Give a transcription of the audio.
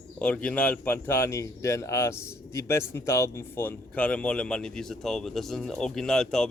Original Pantani, Den As, die besten Tauben von Karel Molleman in diese Taube. Das sind Originaltauben.